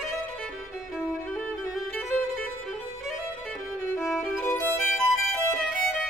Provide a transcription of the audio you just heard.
(no speech)